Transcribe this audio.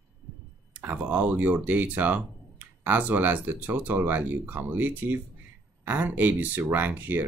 Have all your data as well as the total value cumulative and ABC rank here.